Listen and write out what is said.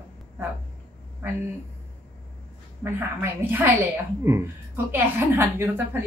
แบบมันหาใหม่ไม่ได้แล้ว อืม เขาแก่ขนาดนี้เราจะผลิต